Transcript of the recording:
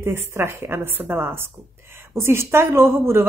Ty strachy a nesebelásku. Musíš tak dlouho budovat,